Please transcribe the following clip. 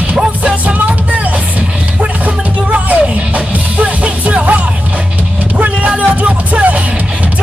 On search among this, when I come in your eye, when I hit your heart, really I don't do.